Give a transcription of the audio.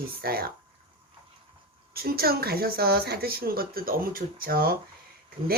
있어요. 춘천 가셔서 사드시는 것도 너무 좋죠. 근데